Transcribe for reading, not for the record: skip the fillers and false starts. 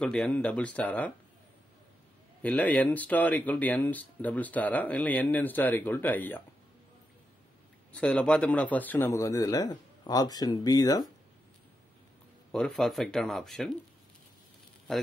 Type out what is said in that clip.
To n double ஸ்டாரா, இல்லை n star equal to n double ஸ்டாரா, இல்லை n n star equal to ஐயா? So இதில் பார்த்தோம்னா ஃபர்ஸ்ட் நமக்கு வந்து இதில் ஆப்ஷன் பி தான் ஒரு பர்ஃபெக்டான ஆப்ஷன்.